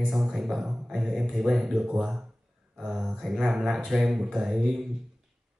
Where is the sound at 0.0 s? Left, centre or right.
Centre.